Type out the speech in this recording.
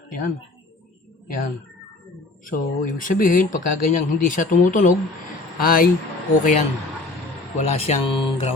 Ayan. Ayan. So, ibig sabihin, pagka ganyang hindi siya tumutunog, ay okay yan. Wala siyang ground.